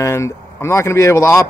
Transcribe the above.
And I'm not going to be able to